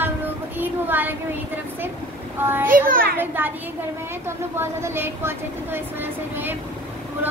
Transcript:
आप लोगों को ईद मुबारक है मेरी तरफ से। और हम लोग दादी के घर में हैं, तो हम लोग बहुत ज़्यादा लेट पहुँचे थे, तो इस वजह से जो है।